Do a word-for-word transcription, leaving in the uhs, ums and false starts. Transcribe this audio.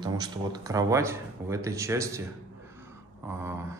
Потому что вот кровать в этой части а,